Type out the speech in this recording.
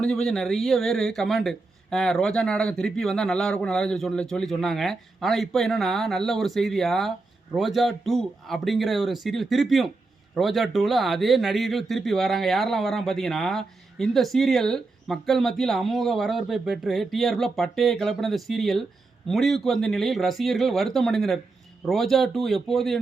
முடிஞ்சு போச்சு. நிறைய பேர் கமாண்டு ரோஜா நாடகம் திருப்பி வந்தால் நல்லாயிருக்கும் நல்லா இருக்கும்னு சொல்லி சொன்னாங்க. ஆனால் இப்போ என்னென்னா நல்ல ஒரு செய்தியாக ரோஜா 2 அப்படிங்கிற ஒரு சீரியல் திருப்பியும் ரோஜா 2வில் அதே நடிகர்கள் திருப்பி வராங்க. யாரெல்லாம் வராங்க பார்த்தீங்கன்னா, இந்த சீரியல் மக்கள் மத்தியில் அமோக வரவேற்பை பெற்று டிஆர்பியில் பட்டையை கிளப்பின இந்த சீரியல் முடிவுக்கு வந்த நிலையில் ரசிகர்கள் வருத்தம் அடைந்தனர். ரோஜா 2 எப்போது?